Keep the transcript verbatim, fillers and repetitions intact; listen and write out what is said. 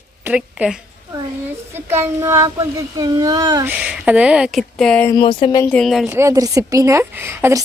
Trick? ಅದು ಕಿತ್ತ ಮೋಸಂಬಿ ಅಂತ ತಿಂದಲ್ರಿ, ಅದ್ರ ಸಿಪ್ಪಿನ ಅದ್ರ.